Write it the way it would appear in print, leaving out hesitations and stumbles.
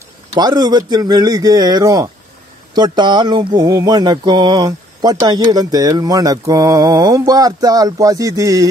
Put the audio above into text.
பருவத்தில் மெழுகேறும், தொட்டாலும் பூ மணக்கும், பட்டாங்கிடம் தேல் மணக்கும், பார்த்தால் பசி.